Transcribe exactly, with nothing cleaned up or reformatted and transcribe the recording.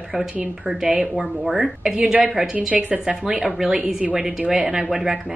Protein per day or more. If you enjoy protein shakes, that's definitely a really easy way to do it, and I would recommend.